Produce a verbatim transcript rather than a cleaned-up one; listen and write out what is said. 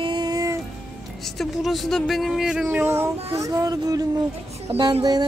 İşte burası da benim yerim ya. Kızlar bölümü. Ben dayanamıyorum.